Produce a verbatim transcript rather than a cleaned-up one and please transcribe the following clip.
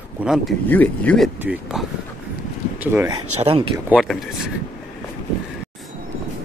これなんていう、ゆえ、ゆえっていう駅か。ちょっとね、遮断機が壊れたみたいです。